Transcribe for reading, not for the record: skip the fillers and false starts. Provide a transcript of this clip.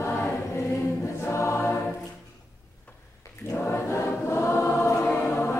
Light in the dark. You're the glow.